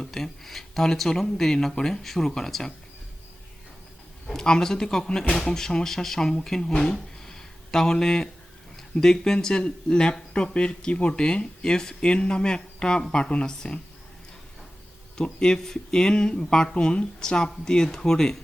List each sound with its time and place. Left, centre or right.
0.0 s speech: centre
4.3 s speech: centre
15.2 s speech: centre